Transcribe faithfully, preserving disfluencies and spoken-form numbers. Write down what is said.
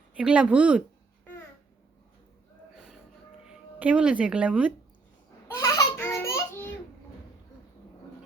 এগুলা ভূত? কে বলেছে এগুলা ভূত?